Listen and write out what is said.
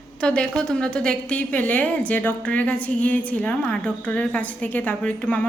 তো দেখো, তোমরা তো দেখতেই পেলে যে ডক্টরের কাছে গিয়েছিলাম, আর ডক্টরের কাছ থেকে তারপর একটু মামা।